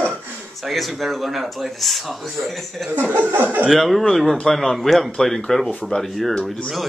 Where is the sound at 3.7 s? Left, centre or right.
Centre.